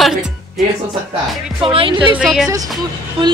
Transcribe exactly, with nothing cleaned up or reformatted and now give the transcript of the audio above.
Case हो सकता है। Finally successful.